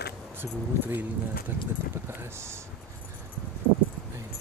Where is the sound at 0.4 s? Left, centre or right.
Right.